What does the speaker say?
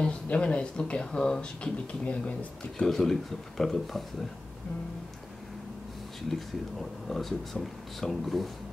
Then when I look at her, she keep licking, then I go and stick. She also licks her private parts there. She licks it, or some growth.